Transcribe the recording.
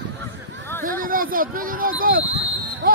Бегај назад, бегај назад!